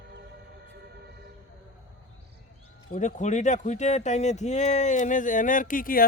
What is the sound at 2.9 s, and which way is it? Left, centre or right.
Speech, left.